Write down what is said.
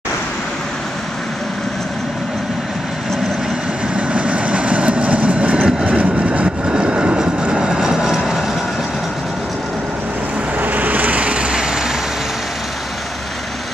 (no speech)